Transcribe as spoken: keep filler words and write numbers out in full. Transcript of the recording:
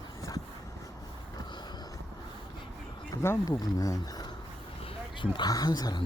그 다음 부분은 좀 강한 사람.